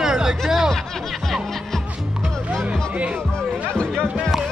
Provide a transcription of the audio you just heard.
They count.